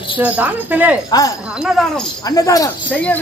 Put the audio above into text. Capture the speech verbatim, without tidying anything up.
தானத்திலே அன்னதானம் அன்னதானம் செய்ய.